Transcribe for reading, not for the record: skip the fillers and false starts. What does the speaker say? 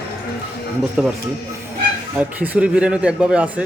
বুঝতে পারছি। আর খিচুড়ি বিরিয়ানি তো একভাবে আছে।